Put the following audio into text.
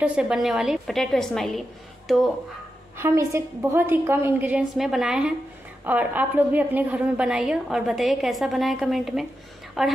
से बनने वाली पोटैटो स्माइली। तो हम इसे बहुत ही कम इंग्रेडिएंट्स में बनाए हैं और आप लोग भी अपने घरों में बनाइए और बताइए कैसा बना है कमेंट में। और।